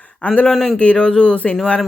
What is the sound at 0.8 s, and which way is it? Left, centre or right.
Speech, left.